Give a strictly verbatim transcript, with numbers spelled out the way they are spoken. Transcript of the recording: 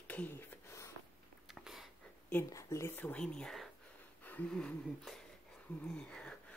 Cave in Lithuania.